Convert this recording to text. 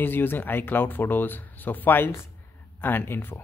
Is using iCloud Photos, so files and info.